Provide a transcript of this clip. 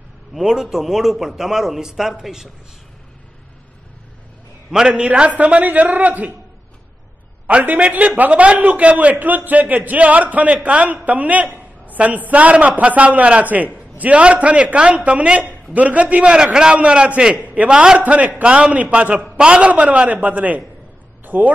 મોડું તો મોડું, પણ તમારો નિસ્તાર થઈ શકે છે. મારે નિરાશ થવાની જરૂર નથી. અલ્ટિમેટલી ભગવાનનું કહેવું એટલું જ છે કે જે અર્થ અને કામ તમને સંસારમાં ફસાવનારા છે, જે અર્થ અને કામ તમને દુર્ગતિમાં રખડાવનારા છે, એવા અર્થ અને કામની પાછળ પાગલ બનવાને બદલે થોડું.